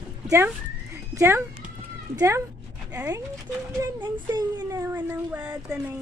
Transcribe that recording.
Jump! Jump! Jump! Ay, tingnan ang saya naman ng bata na.